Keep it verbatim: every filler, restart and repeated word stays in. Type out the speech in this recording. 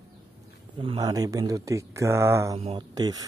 Lemari pintu tiga motif.